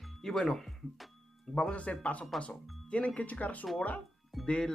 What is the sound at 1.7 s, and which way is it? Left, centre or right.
Speech, left.